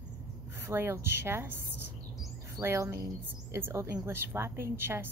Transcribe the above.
Flail chest. Flail means, is Old English flapping, chest.